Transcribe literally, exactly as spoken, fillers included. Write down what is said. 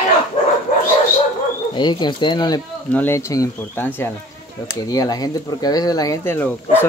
Es que ustedes no le, no le echen importancia a lo que diga la gente, porque a veces la gente lo